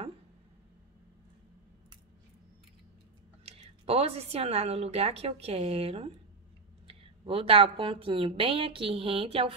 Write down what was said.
Posicionar no lugar que eu quero. Vou dar o pontinho bem aqui rente ao